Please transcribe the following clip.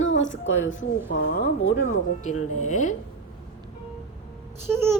나왔을까요, 수호가? 뭐를 먹었길래? 치즈.